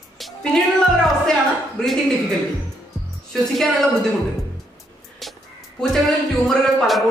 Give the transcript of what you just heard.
പിന്നീടുള്ള ഒരു അവസ്ഥയാണ് ബ്രീത്തിങ് ഡിഫിക്കൽറ്റി, ശ്വസിക്കാനുള്ള ബുദ്ധിമുട്ട്. പൂച്ചകളിൽ ട്യൂമറുകൾ പലപ്പോഴും